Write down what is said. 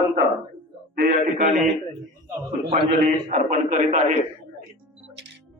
ते या ठिकाणी पुष्पांजली अर्पण करीत आहेत.